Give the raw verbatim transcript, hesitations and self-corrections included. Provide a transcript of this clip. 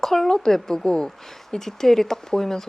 컬러도 예쁘고 이 디테일이 딱 보이면서.